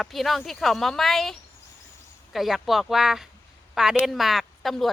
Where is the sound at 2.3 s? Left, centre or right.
Centre.